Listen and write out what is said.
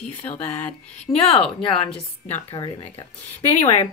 Do you feel bad? No, I'm just not covered in makeup. But anyway,